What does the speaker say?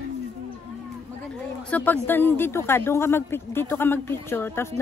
So pag dito ka, dito ka magpicture, tapos.